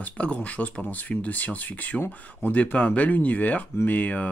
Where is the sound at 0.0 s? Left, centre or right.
Left.